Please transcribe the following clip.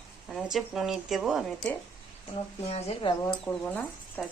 মানে হচ্ছে পনির দেবো, আমি এতে কোনো পেঁয়াজের ব্যবহার করব না, তার।